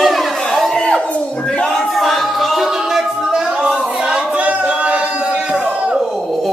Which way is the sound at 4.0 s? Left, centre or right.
Centre.